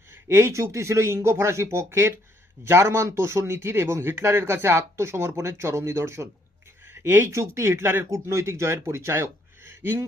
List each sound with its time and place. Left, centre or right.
0.1 s speech: right